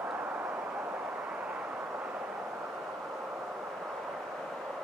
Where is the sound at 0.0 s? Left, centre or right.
Right.